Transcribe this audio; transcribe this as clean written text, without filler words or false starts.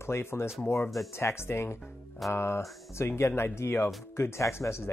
Playfulness, more of the texting, so you can get an idea of good text messages.